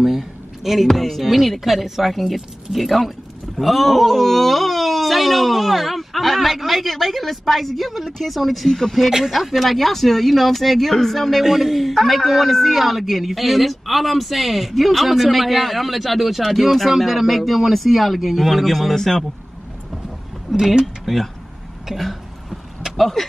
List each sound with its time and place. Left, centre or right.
0.0 s a sound: centre
0.9 s a man's voice: centre
11.4 s a man's voice: centre
20.5 s speech: right
21.1 s a man's voice: centre
21.9 s throat clearing: centre
22.9 s speech: centre